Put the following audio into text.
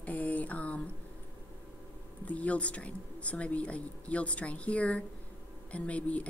The yield strain. So maybe a yield strain here and maybe